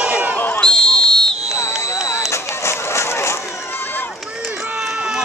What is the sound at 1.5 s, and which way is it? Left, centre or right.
Vehicle, left.